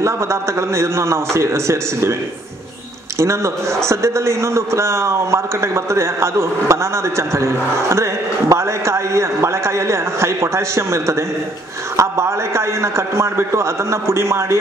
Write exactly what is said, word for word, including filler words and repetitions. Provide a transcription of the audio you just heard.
ಎಲ್ಲ ಪದಾರ್ಥಗಳನ್ನು ಇದನ್ನು ನಾವು ಸೇರಿಸಿದ್ದೇವೆ. ಇನ್ನೊಂದು ಸದ್ಯದಲ್ಲಿ ಇನ್ನೊಂದು ಮಾರುಕಟ್ಟೆಗೆ ಬರ್ತದೆ, ಅದು ಬನಾನಾ ರಿಚ್ ಅಂತ ಹೇಳಿ. ಅಂದರೆ ಬಾಳೆಕಾಯಿಯ ಬಾಳೆಕಾಯಿಯಲ್ಲಿ ಹೈ ಪೊಟ್ಯಾಷಿಯಂ ಇರ್ತದೆ. ಆ ಬಾಳೆಕಾಯಿಯನ್ನು ಕಟ್ ಮಾಡಿಬಿಟ್ಟು ಅದನ್ನು ಪುಡಿ ಮಾಡಿ.